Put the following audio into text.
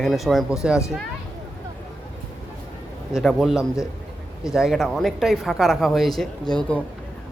এখানে সবাই বসে আছে। যেটা বললাম যে এই জায়গাটা অনেকটাই ফাঁকা রাখা হয়েছে, যেহেতু।